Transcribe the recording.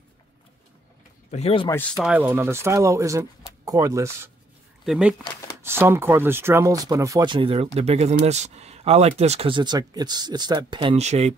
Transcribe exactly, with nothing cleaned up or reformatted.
But here's my stylo. Now the stylo isn't cordless. They make some cordless Dremels, but unfortunately they're, they're bigger than this. I like this because it's like it's it's that pen shape.